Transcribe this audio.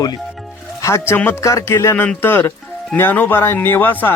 हा चमत्कार केल्यानंतर ज्ञानोबाराय नेवासा.